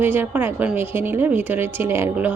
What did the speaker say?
হয়ে যাওয়ার পর একবার মেখে নিলে ভিতরের যে লেয়ারগুলো।